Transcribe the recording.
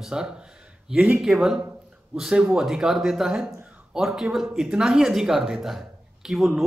अनुसार यही केवल उसे वो अधिकार देता है और केवल इतना ही अधिकार देता है कि वो।